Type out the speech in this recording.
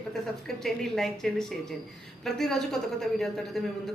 Subscribe చేయండి, like చేయండి, share చేయండి. ప్రతిరోజు కొత్త కొత్త వీడియోలతో అయితే మేము ముందుకు.